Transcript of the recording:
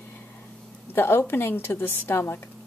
The opening to the stomach.